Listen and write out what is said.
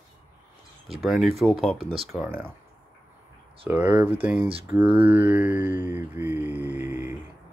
There's a brand new fuel pump in this car now. So everything's gravy.